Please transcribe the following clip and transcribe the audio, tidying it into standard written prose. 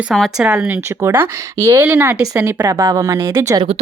సంవత్సరాల నుంచి కూడా ఏలినాటి శని ప్రభావం అనేది జరుగుతుంది.